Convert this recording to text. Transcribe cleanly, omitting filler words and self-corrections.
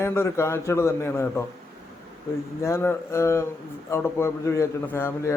ഒരു കാഴ്ചകൾ തന്നെയാണ് കേട്ടോ. ഞാൻ അവിടെ പോയപ്പോഴത്തേക്ക് വിചാരിച്ചാണ് ഫാമിലി.